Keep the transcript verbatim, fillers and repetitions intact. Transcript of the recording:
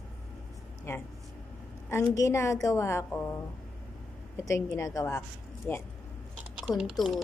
Yan. Ang ginagawa ko, ito yung ginagawa ko. Yan. Contour.